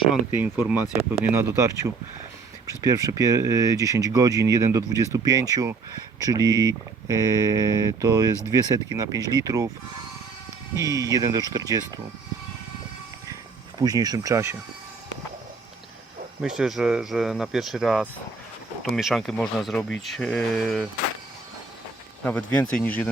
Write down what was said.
Mieszankę, informacja pewnie na dotarciu przez pierwsze 10 godzin 1 do 25, czyli to jest 2 setki na 5 litrów i 1 do 40 w późniejszym czasie. Myślę, że na pierwszy raz tą mieszankę można zrobić nawet więcej niż 1.